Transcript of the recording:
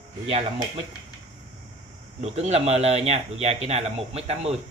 Độ dài là 1 m, độ cứng là ML nha, độ dài cái này là 1m80.